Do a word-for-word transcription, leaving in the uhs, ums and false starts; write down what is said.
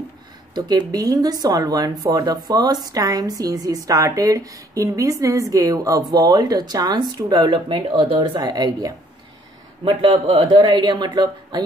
તો કે being solvent for the first time since he started in business gave a Walt a chance to development others idea. મતલબ અધર idea મતલબ.